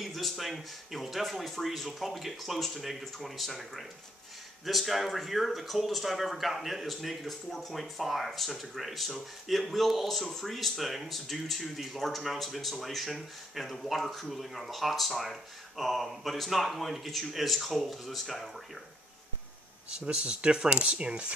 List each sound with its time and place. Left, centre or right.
0.0 s speech: centre
19.9 s speech: right